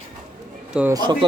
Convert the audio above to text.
তো সকল।